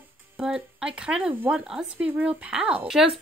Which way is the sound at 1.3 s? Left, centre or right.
Right.